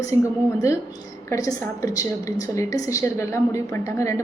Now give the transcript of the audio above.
சிங்கமும் வந்து கடிச்சு சாப்பிட்ருச்சு அப்படின்னு சொல்லிட்டு சிஷ்யர்கள்லாம் முடிவு பண்ணிட்டாங்க. ரெண்டு.